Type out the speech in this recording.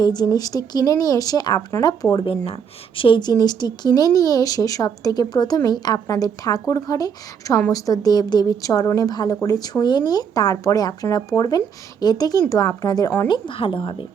সেই জিনিসটি কিনে নিয়ে এসে আপনারা পরবেন না। সেই জিনিসটি কিনে নিয়ে এসে সবথেকে প্রথমেই আপনাদের ঠাকুর ঘরে সমস্ত দেব দেবীর চরণে ভালো করে ছুঁয়ে নিয়ে তারপরে আপনারা পরবেন। এতে কিন্তু আপনাদের অনেক ভালো হবে।